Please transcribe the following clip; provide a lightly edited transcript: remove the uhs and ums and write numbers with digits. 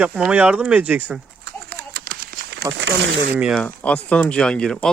Yapmama yardım mı edeceksin? Aslanım benim ya. Aslanım Cihangir'im. Al.